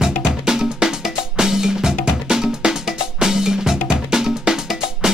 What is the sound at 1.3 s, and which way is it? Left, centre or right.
Music, centre.